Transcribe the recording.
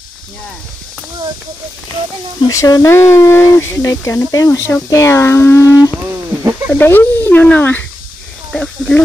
Một số nó để cho nó bé một số keo ở đấy nó nào mà.